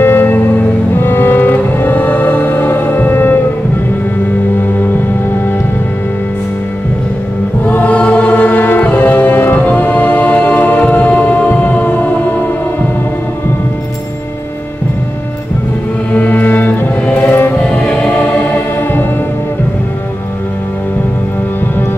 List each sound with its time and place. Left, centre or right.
0.0 s music: left
7.6 s music: left
16.1 s music: left
17.6 s music: left